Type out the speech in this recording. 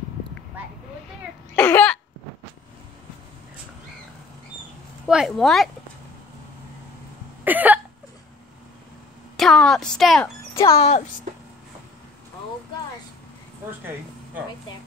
About to do it there. Wait, what? Top step, top. Oh gosh. Where's Kate? Oh. Right there.